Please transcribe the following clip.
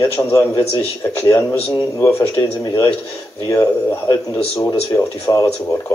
Jetzt schon sagen, wird sich erklären müssen. Nur verstehen Sie mich recht, wir halten das so, dass wir auch die Fahrer zu Wort kommen.